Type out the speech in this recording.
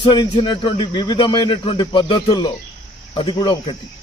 అనుసరించినటువంటి వివిధమైనటువంటి పద్ధతుల్లో అది కూడా ఒకటి.